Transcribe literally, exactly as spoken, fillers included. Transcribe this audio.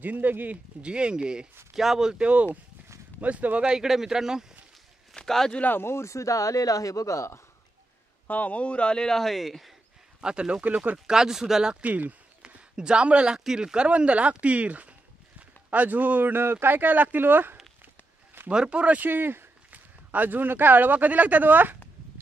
जिंदगी जिएंगे, क्या बोलते हो. मस्त बघा इकडे मित्रांनो, काजूला मोर सुद्धा आलेला आहे बघा. हा मोर आलेला आहे. आता लवकर लवकर काजू सुद्धा लागतील, जांभळं लागतील, करवंद लागतील, अजून काय काय लागतील व भरपूर अशी. अजून काय अळवा कधी लागतात व?